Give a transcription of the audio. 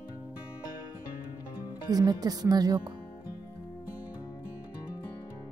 Hizmette sınır yok.